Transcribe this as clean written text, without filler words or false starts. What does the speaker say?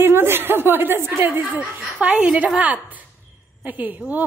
এর মধ্যে ময়দা ছিটে দিছে। ফাইন, এটা ভাত নাকি? ও।